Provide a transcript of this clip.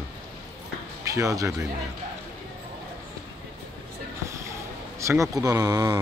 피아제도 있네요. 생각보다는.